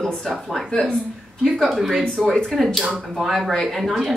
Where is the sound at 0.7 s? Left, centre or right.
Centre.